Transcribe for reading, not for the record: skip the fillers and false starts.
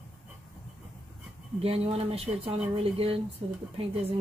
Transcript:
Again, you want to make sure it's on there really good so that the paint doesn't